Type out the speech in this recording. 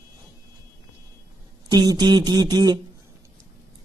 滴滴滴滴。